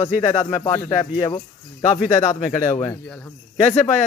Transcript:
वसी तादाद में पार्ट टाइप ये है वो काफ़ी तादाद में खड़े हुए हैं। कैसे पाया?